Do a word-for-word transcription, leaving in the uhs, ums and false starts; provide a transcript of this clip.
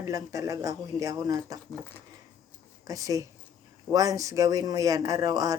Lang talaga ako, hindi ako natakbo. Kasi once gawin mo yan araw-araw.